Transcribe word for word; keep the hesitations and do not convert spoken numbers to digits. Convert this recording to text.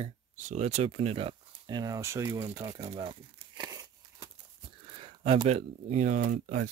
So let's open it up and I'll show you what I'm talking about. I bet, you know, I